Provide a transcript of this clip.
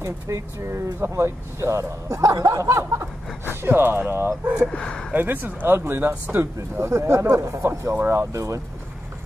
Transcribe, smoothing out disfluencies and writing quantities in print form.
Pictures. I'm like, shut up. Shut up. Hey, this is ugly, not stupid. Okay, I know what the fuck y'all are out doing.